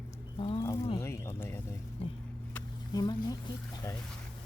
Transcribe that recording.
เอาเลย เอาเลย เอาเลย นี่ นี่มานี่อีก ใช่